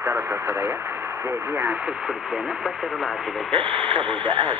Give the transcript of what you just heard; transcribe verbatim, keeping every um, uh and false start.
Galatasaray'a ve diğer Türk kulüplerine başarılar diledi. Kabulde.